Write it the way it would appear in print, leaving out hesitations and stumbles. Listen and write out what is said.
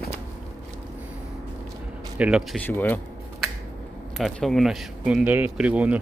연락 주시고요. 자, 처분하실 분들, 그리고 오늘.